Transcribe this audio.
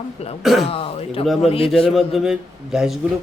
Wow, এটা এগুলো আমরা লেজারের মাধ্যমে ডাইসগুলো।